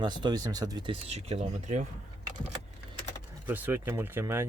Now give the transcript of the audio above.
На 182 тисячі кілометрів. Присутня мультимедіа.